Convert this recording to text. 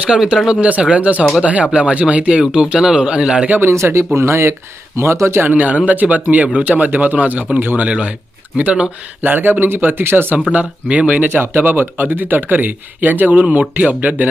नमस्कार मित्रांनो, तुमच्या सगळ्यांचं स्वागत आहे आपल्या माझी माहिती या यूट्यूब चॅनलवर आणि लाडक्या बहिणींसाठी पुन्हा एक महत्त्वाची आणि आनंदाची बातमी या व्हिडिओच्या माध्यमातून आज आपण घेऊन आलेलो आहे. मित्रांनो, लाडक्या बहिणींची प्रतीक्षा संपणार. मे महिन्याच्या हप्त्याबाबत अदिती तटकरे यांच्याकडून मोठी अपडेट देण्यात.